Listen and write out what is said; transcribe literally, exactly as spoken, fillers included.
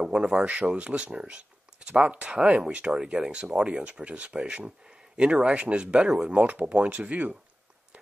One of our show's listeners. It's about time we started getting some audience participation. Interaction is better with multiple points of view.